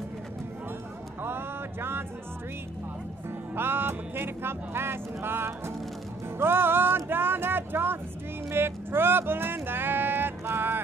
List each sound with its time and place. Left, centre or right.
1.2 s music: right
3.3 s speech: right
10.4 s music: right